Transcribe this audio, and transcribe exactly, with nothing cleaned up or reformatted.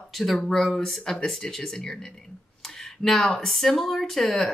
to the rows of the stitches in your knitting. Now, similar to